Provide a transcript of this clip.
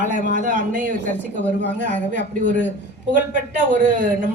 மாதா அன்னையை தரிசிக்க வருவாங்க. ஆகவே அப்படி ஒரு புகழ்பெற்ற ஒரு.